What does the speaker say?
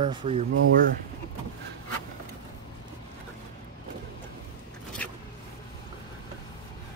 For your mower.